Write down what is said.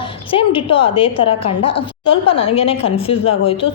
Same ditto ಅದೇ ಥರ ಕಂಡ. ಸ್ವಲ್ಪ ನನಗೇನೆ ಕನ್ಫ್ಯೂಸ್ ಆಗೋಯ್ತು.